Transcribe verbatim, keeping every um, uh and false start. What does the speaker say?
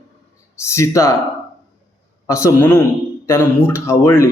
सीता, असं म्हणून त्यानं मूठ आवळली.